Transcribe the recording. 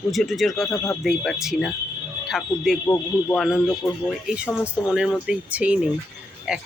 পুজো টুজোর কথা ভাবতেই পারছি না। ঠাকুর দেখবো, ঘুরবো, আনন্দ করবো, এই সমস্ত মনের মধ্যে ইচ্ছেই নেই।